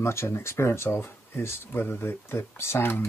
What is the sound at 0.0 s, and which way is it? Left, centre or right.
Speech, left.